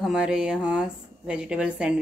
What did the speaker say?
हमारे यहाँ vegetable sandwich.